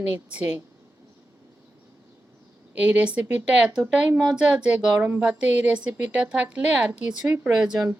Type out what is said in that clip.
নিচ্ছি। এই রেসিপিটা এতটাই মজা যে গরম ভাতে এই রেসিপিটা থাকলে আর কিছুই প্রয়োজন।